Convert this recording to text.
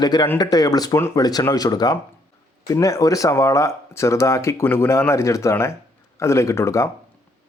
ഇതിലേക്ക് 2 table spoon വെളിച്ചെണ്ണ ഒഴിച്ചു കൊടുക്കാം. പിന്നെ ഒരു സവാള ചെറുതാക്കി കുനുകുനാന്ന് അരിഞ്ഞെടുത്തതാണ്, അതിലേക്ക് ഇട്ട് കൊടുക്കാം.